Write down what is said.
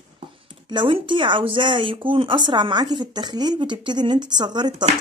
لو انت عاوزاه يكون أسرع معاكي في التخليل بتبتدي ان انت تصغري التقطيع.